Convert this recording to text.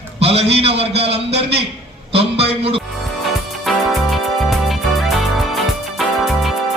బలహీన వర్గాలందరినీ 93.